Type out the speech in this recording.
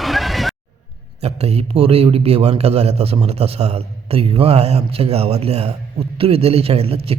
आता ही पोरं एवढी बेभान का झाल्यात असं म्हणत असाल तर ह्यो आहे आमच्या गावातल्या उत्तर विद्यालय शाळेतला.